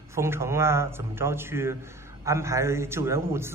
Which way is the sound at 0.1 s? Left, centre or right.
Centre.